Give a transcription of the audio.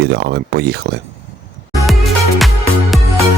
Відео, а ми поїхали.